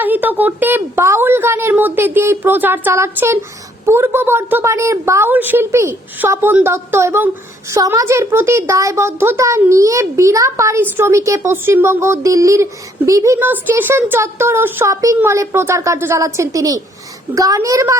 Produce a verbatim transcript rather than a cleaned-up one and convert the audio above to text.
উৎসাহিত করতে বাউল গানের মধ্যে দিয়েই প্রচার চালাচ্ছেন পূর্ব বর্ধমানের বাউল শিল্পী স্বপন দত্ত এবং সমাজের প্রতি দায়বদ্ধতা নিয়ে বিনা পারিশ্রমিকে পশ্চিমবঙ্গ ও দিল্লির বিভিন্ন স্টেশন চত্বর ও শপিং মলে প্রচার কার্য চালাচ্ছেন তিনি। গানের।